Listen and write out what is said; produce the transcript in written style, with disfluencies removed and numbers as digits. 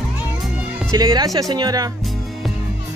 Chile, gracias, señora.